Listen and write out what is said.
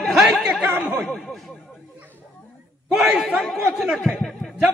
धैर्य के काम हो, कोई संकोच न है। जब।